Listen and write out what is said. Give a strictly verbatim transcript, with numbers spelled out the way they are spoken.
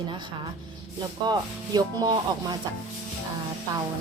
นะคะ แล้วก็ยกหม้อออกมาจาก เตา